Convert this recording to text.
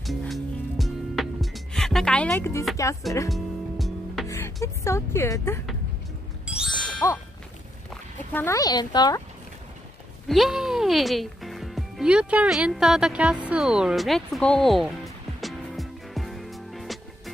なんか I like this castle. It's so cute. Oh, can I enter? Yay! You can enter the castle. Let's go.